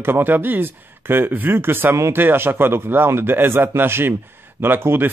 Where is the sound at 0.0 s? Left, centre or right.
Right.